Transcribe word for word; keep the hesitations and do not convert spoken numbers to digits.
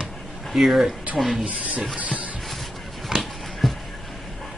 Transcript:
You're at twenty-six.